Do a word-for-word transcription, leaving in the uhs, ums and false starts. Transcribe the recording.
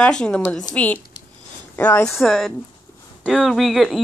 Smashing them with his feet. And I said, dude, we get.